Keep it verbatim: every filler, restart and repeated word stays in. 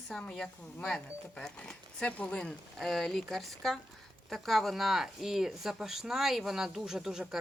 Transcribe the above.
Саме як в мене тепер. Це полин е, лікарська. Така вона і запашна, і вона дуже-дуже.